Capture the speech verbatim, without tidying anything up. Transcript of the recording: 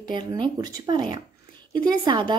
നെ കുറിച്ച് പറയാം. ഇതിന് സാധാരണ.